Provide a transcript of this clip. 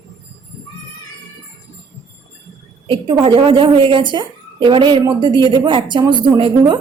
একটু ভাজা ভাজা হয়ে গেছে। এবারে এর মধ্যে দিয়ে দেবো 1 চামচ ধনে গুঁড়ো।